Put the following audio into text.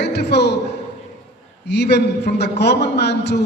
Beautiful, even from the common man to